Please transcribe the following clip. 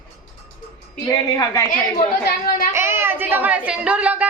બેની હગાઈ થઈ એ મોટો ચાંદલો ના એ આજે તમારે સિંદૂર લગા.